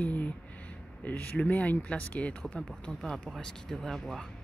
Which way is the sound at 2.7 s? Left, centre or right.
Centre.